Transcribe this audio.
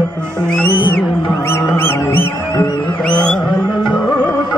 వేదాలలో.